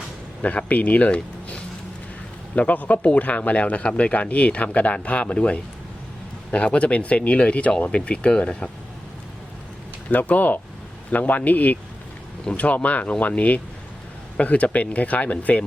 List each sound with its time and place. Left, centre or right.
0.4 s speech: left
1.1 s a sound: left
2.6 s speech: left
10.1 s speech: left
12.5 s speech: left